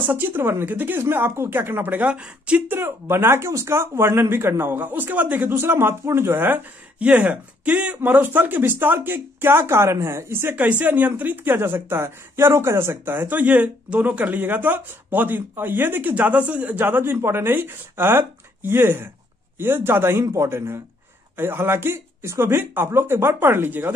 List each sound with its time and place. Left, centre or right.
0.1 s speech: right
2.7 s speech: right
10.5 s speech: centre